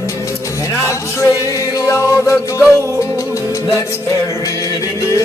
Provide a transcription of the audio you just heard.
And I'd trade all the gold that's buried in.